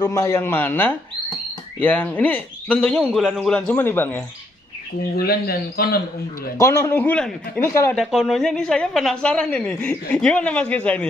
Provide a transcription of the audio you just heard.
Rumah yang mana? Yang ini tentunya unggulan-unggulan semua nih Bang ya. Unggulan dan konon unggulan. Konon unggulan. Ini kalau ada kononnya nih saya penasaran ini. Gimana Mas Gesa ini?